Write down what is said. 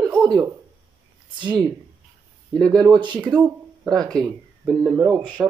ال audio تسجيل، الا قالوا هادشي كذوب راه كاين بالنمره وبالشهر.